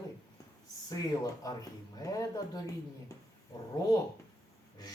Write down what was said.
Сила Архімеда дорівнює ро.